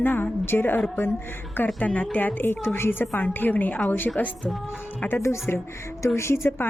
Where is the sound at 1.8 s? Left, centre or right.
Left.